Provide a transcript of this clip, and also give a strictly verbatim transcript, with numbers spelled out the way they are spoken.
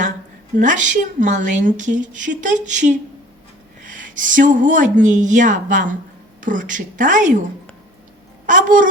Наші маленькі читачі. Сьогодні я вам прочитаю або